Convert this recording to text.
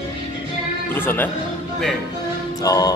누르셨나요? 네.